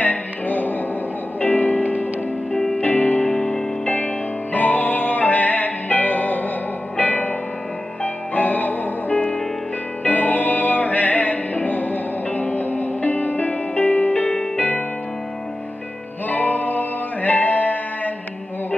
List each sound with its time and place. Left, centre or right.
0.0 s music: left
1.4 s music: left
2.5 s music: centre
2.8 s music: left
3.2 s music: left
3.8 s music: left
7.0 s music: left
8.0 s music: left
16.3 s music: left